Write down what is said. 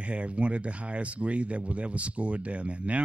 Had one of the highest grades that was ever scored down there. Now.